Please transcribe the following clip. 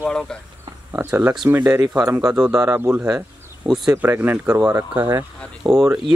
वालों का है। अच्छा, लक्ष्मी डेयरी फार्म का जो दारा बुल है उससे प्रेग्नेंट करवा रखा है। और ये।